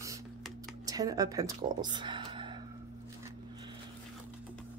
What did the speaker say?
Ten of Pentacles.